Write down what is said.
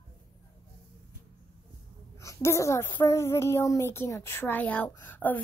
This is our first video making a tryout of